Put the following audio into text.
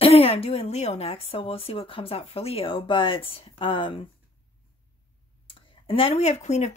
I'm doing Leo next, so we'll see what comes out for Leo. But, and then we have Queen of